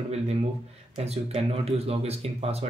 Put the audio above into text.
Will remove. Friends, you cannot use lock screen password.